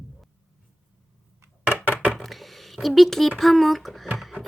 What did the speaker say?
İbikli pamuk.